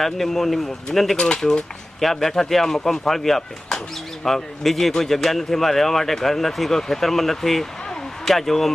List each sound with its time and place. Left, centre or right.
0.0 s speech: centre
1.1 s speech: left
2.0 s a man's voice: centre